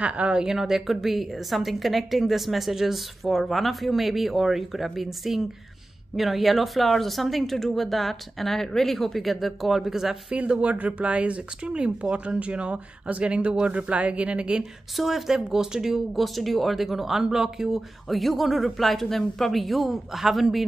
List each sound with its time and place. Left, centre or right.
0.0 s speech: right
0.5 s speech: centre
10.6 s speech: right
15.0 s speech: centre
18.0 s speech: centre